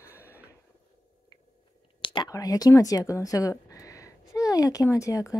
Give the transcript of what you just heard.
来た。ほら、焼きもち焼くのすぐ。すぐ焼きもち焼く。